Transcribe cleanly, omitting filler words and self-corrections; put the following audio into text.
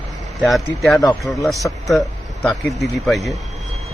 त्या डॉक्टरला सक्त ताकीद दिली पाहिजे.